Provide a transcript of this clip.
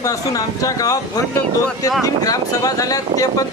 पासून आमच्या गावात फक्त 2 ते 3 ग्रामसभा झाल्या, ते पण.